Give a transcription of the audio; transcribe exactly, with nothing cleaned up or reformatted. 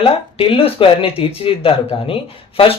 Tillu square ని తీర్చిదిద్దారు. కానీ ఫస్ట్.